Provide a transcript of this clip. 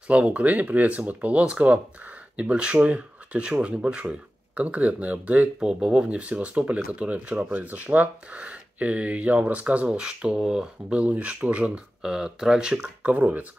Слава Украине, привет всем от Полонского. Небольшой, хотя чего же небольшой, конкретный апдейт по бавовне в Севастополе, которая вчера произошла. И я вам рассказывал, что был уничтожен тральщик Ковровец.